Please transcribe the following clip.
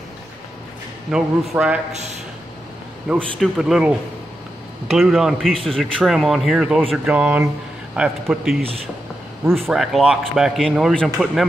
No roof racks, no stupid little glued on pieces of trim on here. Those are gone. I have to put these roof rack locks back in. The only reason I'm putting them